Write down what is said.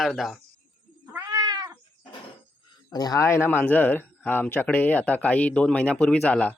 अर्धा. आणि हा आहे ना मांजर, हा आमच्याकडे आता काही 2 महिन्यापूर्वीच आला.